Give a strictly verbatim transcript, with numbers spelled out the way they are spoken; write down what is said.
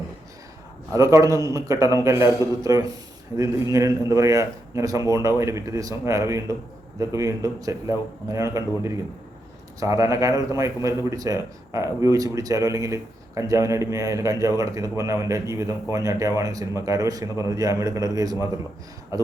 അതൊക്കെ അവിടെ നിന്ന് നിൽക്കട്ടെ. നമുക്ക് എല്ലാവർക്കും ഇത് ഇത്ര ഇത് ഇങ്ങനെ എന്താ പറയുക, ഇങ്ങനെ സംഭവം ഉണ്ടാവും, അതിന്റെ പിറ്റേ ദിവസം വേറെ വീണ്ടും ഇതൊക്കെ വീണ്ടും സെറ്റിലാവും. അങ്ങനെയാണ് കണ്ടുകൊണ്ടിരിക്കുന്നത്. സാധാരണക്കാരനടുത്ത് മയക്കുമരുന്ന് പിടിച്ച ഉപയോഗിച്ച് പിടിച്ചാലോ അല്ലെങ്കിൽ കഞ്ചാവിനടിമയായാലും കഞ്ചാവ് കടത്തി എന്നൊക്കെ പറഞ്ഞാൽ അവന്റെ ജീവിതം കോഞ്ഞാട്ടിയാവുകയാണെങ്കിൽ സിനിമക്കാരെ വിഷയം എന്നൊക്കെ പറഞ്ഞാൽ ജാമ്യം എടുക്കേണ്ട ഒരു കേസ് മാത്രമല്ല. അത്.